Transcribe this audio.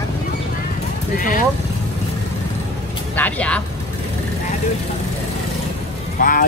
Đi xuống. Làm gì vậy?